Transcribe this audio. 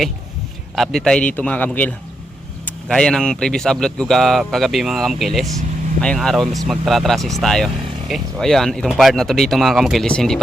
Okay. Update tayo dito mga kamukil. Gaya ng previous upload ko kagabi mga kamukil is, ngayong araw mas magtra-trusses tayo. Okay, so ayan, itong part na to dito mga kamukil is hindi pa